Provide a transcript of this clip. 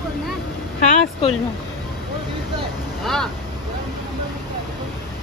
હા, સ્કૂલમાં. હા.